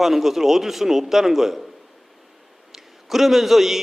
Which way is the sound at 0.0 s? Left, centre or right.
Centre.